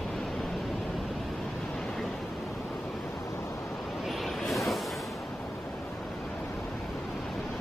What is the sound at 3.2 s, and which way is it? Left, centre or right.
Vehicle, left.